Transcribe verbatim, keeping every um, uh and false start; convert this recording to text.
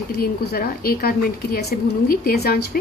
के लिए इनको ज़रा एक आध मिनट के लिए ऐसे भूनूंगी तेज़ आंच पे।